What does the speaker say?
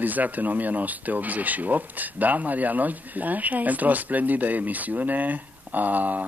Realizat în 1988, da, Maria Noi? Da, așa este. Într-o splendidă emisiune a